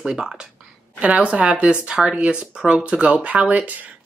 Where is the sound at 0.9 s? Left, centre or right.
Right.